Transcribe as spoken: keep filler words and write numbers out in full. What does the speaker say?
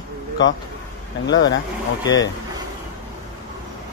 ก็ Wrangler นะ โอเค